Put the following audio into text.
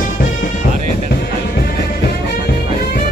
अरे त्यांनी लाईव्ह.